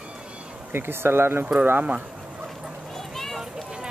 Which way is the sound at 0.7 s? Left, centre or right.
Right.